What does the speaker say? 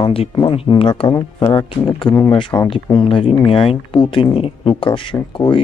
հանդիպման, հիմնականում նրա կինը գնում էր հանդիպումների միայն Պուտինի, Լուկաշենկոյի։